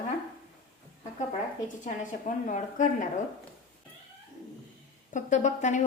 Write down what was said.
हा कपडा ह्याची छान अशी आपण नॉड करणार आहोत. फक्त बघताना.